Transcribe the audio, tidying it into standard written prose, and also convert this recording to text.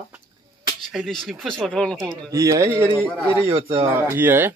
Chinese ni khusma dong. Hi ai, eri, eri yo ta, hi ai.